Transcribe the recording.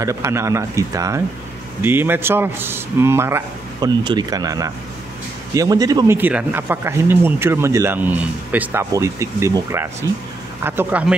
Terhadap anak-anak kita di medsos marak penculikan anak. Yang menjadi pemikiran, apakah ini muncul menjelang pesta politik demokrasi ataukah